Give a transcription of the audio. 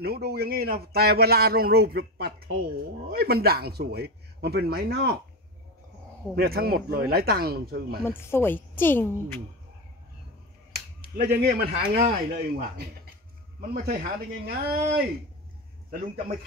หนูดูอย่างนี้นะแต่เวลาลงรูปปัดโถ มันด่างสวย มันเป็นไม้นอก เนี่ยทั้งหมดเลยหลายตังค์ลุงซื้อมา มันสวยจริง แล้วอย่างเงี้ยมันหาง่ายเลยเองว่ะ มันไม่ใช่หาได้ง่ายๆแต่ลุงจะไม่